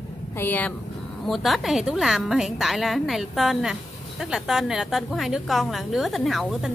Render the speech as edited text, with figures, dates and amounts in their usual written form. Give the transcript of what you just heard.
Thì mùa Tết này thì Tú làm hiện tại là cái này là tên nè, tức là tên này là tên của hai đứa con, là đứa tên Hậu, đứa tên.